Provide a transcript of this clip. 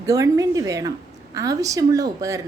Government വേണം ആവശ്യമുള്ള ഉപകരണം.